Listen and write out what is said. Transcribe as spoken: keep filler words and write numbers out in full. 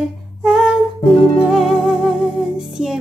Él vive siempre.